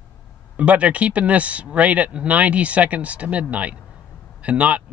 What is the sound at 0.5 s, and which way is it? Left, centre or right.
Speech, centre.